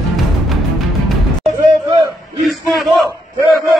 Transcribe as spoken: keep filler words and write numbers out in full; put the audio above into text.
İstifa!